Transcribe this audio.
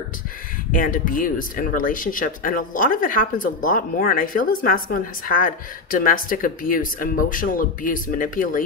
And abused in relationships. And a lot of it happens a lot more. And I feel this masculine has had domestic abuse, emotional abuse, manipulation.